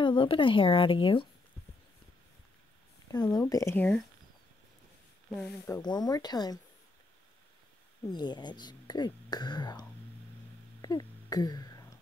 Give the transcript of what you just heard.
A little bit of hair out of you. Got a little bit here. I'm going to go one more time. Yes, good girl. Good girl.